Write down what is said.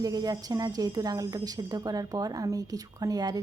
লেগে যাচ্ছে না, যেহেতু রাঙালুটাকে সেদ্ধ করার পর আমি কিছুক্ষণ এয়ারে।